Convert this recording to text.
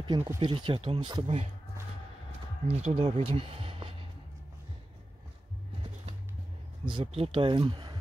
Тропинку перейти, а то мы с тобой не туда выйдем. Заплутаем.